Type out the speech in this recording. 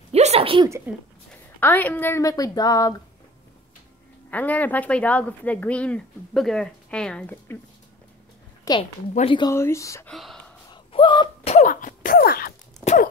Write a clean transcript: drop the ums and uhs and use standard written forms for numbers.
You're so cute. I am gonna make my dog. I'm gonna punch my dog with the green booger hand. Okay, ready guys?